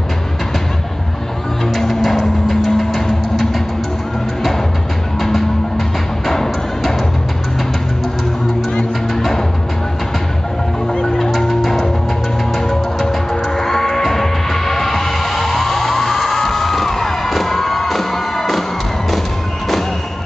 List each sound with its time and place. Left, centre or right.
1.8 s music: centre
6.2 s music: centre
11.1 s music: centre